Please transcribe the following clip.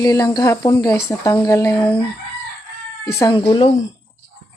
Lang kahapon guys, natanggal na yung isang gulong.